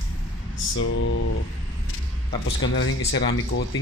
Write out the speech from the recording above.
So, tapos ko na rin i-ceramic coating.